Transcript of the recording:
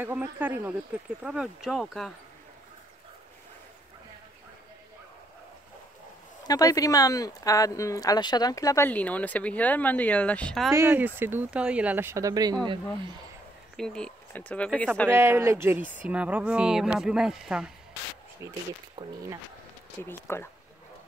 Com'è carino che perché proprio gioca. Ma poi prima ha lasciato anche la pallina, quando si è avvicinato Armando gliel'ha lasciata, sì. Si è seduto, gliel'ha lasciata prendere. Oh, quindi penso proprio che questa pure è leggerissima, proprio sì, una piumetta. Si vede che è piccolina, è piccola.